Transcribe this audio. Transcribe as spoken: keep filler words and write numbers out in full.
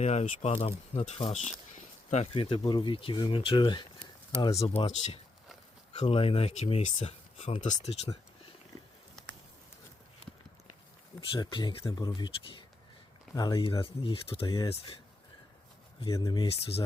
Ja już padam na twarz. Tak mnie te borowiki wymęczyły. Ale zobaczcie. Kolejne jakie miejsce fantastyczne. Przepiękne borowiczki. Ale ile ich tutaj jest w jednym miejscu.